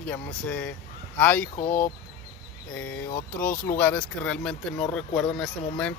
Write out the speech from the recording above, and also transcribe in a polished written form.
Llámese IHOP, otros lugares que realmente no recuerdo en este momento.